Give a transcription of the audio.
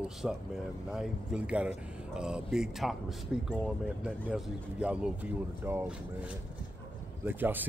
Something, man. I ain't really got a big topic to speak on, man. If nothing else, give y'all a little view of the dogs, man. Let y'all see.